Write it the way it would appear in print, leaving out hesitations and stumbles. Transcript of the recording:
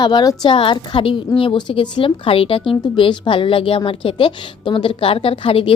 আবারও চা আর খাড়ি নিয়ে বসে গেছিলাম। খাড়িটা কিন্তু বেশ ভালো লাগে আমার খেতে। তোমাদের কার কার খাড়ি দিয়ে